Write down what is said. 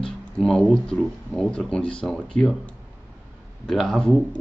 Uma outra condição aqui, ó. Gravo.